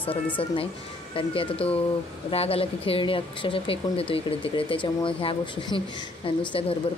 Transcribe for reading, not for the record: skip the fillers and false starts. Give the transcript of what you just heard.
पसारा दिसत नाही, कारण की आता तो राग आला की खेळणी अक्षरशः फेकून देतो इकडे तिकडे. त्याच्यामुळं ह्या गोष्टी नुसत्या घरभर.